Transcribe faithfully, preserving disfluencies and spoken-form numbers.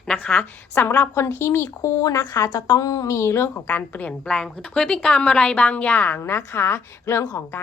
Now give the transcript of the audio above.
นะคะสำหรับคนที่มีคู่นะคะจะต้องมีเรื่องของการเปลี่ยนแปลงพฤติกรรมอะไรบางอย่างนะคะ เรื่องของการ